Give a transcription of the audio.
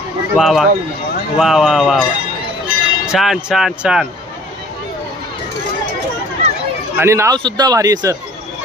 वा वा वा वा वा वा, छान छान छान. आणि नाव सुद्धा भारी आहे सर.